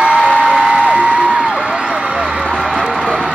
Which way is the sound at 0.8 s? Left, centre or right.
Right.